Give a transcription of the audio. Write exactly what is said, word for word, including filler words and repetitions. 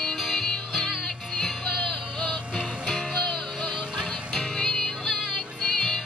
Radioactive, whoa, whoa, I'm radioactive.